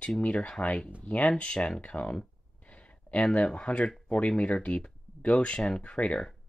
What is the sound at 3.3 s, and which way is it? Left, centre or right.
Speech, left.